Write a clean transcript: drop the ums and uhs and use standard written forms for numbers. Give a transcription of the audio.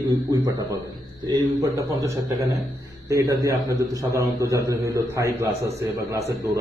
উইপারটা পাবেন। তো এই উইপারটা 50-60 টাকা নেয়। তো এটা দিয়ে আপনাদের তো সাধারণত যাদের হইলো থাই গ্লাস আছে বা গ্লাসের ডোর।